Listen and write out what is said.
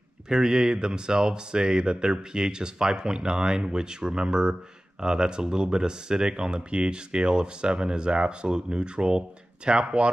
Perrier themselves say that their pH is 5.9, which remember, that's a little bit acidic on the pH scale if 7 is absolute neutral. Tap water.